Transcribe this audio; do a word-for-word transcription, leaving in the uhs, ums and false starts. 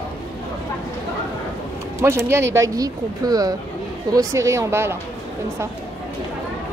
Moi, j'aime bien les baggy qu'on peut euh, resserrer en bas, là, comme ça.